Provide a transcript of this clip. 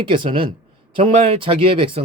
께서는 정말 자기의 백성.